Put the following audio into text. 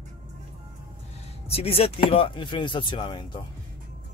Si disattiva il freno di stazionamento.